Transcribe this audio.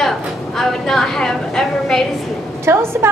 No, I would not have ever made a snake. Tell us about